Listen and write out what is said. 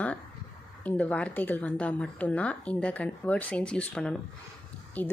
இந்த வார்த்தைகள் வந்தால் மட்டும்தான் இந்த word sense use பண்ணணும். இது.